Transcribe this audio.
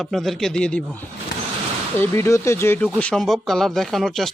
আপনাদেরকে দিয়ে দিব। এই ভিডিওতে যেটুকু সম্ভব কালার দেখানোর চেষ্টা।